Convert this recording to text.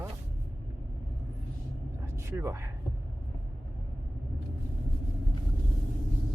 자, 출발.